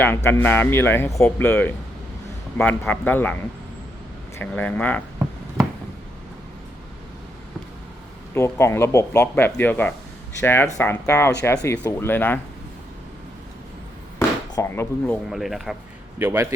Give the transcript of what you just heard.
อย่างกันน้ำมีอะไรให้ครบเลย บานพับด้านหลัง แข็งแรงมาก ตัวกล่องระบบล็อกแบบเดียวกับแชท39แชท40 เลยนะ ของก็เพิ่งลงมาเลยนะครับ เดี๋ยวไว้